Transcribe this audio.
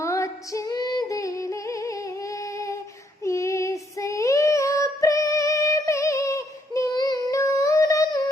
మార్చిందిలే. యేసయ్య ప్రేమే నిన్ను.